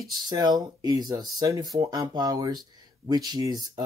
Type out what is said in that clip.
Each cell is 74 amp hours, which is